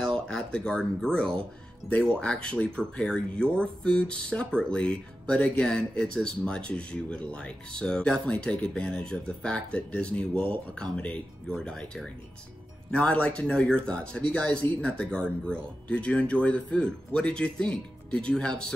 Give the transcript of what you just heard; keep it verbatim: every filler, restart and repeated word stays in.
At the Garden Grill, they will actually prepare your food separately, but again, it's as much as you would like. So definitely take advantage of the fact that Disney will accommodate your dietary needs. Now I'd like to know your thoughts. Have you guys eaten at the Garden Grill? Did you enjoy the food? What did you think? Did you have